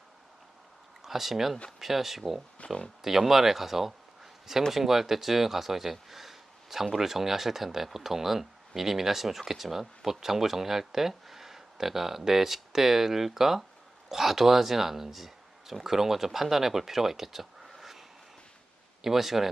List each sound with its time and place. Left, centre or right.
1.0 s speech: centre
2.6 s speech: left
3.0 s speech: centre
19.0 s speech: centre